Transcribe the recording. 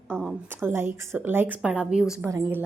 Likes likes ಬೇಡ, views ಬರೋಂಗಿಲ್ಲ.